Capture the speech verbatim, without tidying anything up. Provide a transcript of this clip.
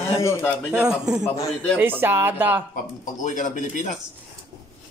Ano, sabi niya, pab- paborito yan. Eh, Pag- sada. Pag, pag uwi ka ng Pilipinas.